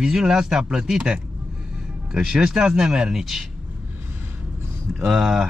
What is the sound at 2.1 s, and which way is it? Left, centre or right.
Speech, centre.